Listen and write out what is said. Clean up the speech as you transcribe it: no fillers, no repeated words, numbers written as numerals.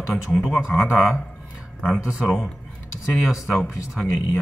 어떤 정도가 강하다 라는 뜻으로 serious하고 비슷하게.